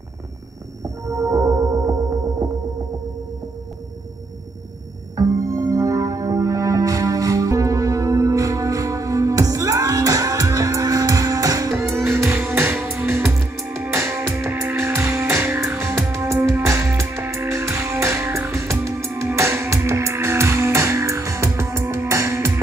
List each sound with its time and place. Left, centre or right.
1.0 s music: right
5.1 s music: right
11.9 s music: right